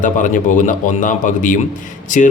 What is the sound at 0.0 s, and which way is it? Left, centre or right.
Speech, left.